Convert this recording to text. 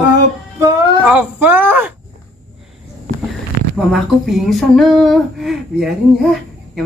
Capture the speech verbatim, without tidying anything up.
Apa? Apa? Mama aku pingsan noh. Biarin ya. Yang